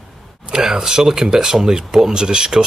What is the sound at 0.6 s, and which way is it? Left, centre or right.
Speech, centre.